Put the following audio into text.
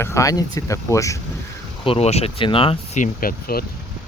Механіці також хороша ціна 7500.